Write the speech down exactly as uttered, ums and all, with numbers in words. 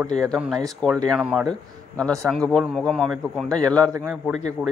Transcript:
ஏற்றம் நைஸ் குவாலிட்டியான மாடு. நல்ல சங்கு போல் முகம் அமைப்பு கொண்ட எல்லாத்துக்குமே பிடிக்கக்கூடிய.